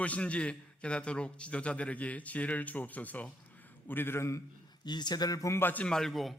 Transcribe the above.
무엇인지 깨닫도록 지도자들에게 지혜를 주옵소서. 우리들은 이 세대를 본받지 말고.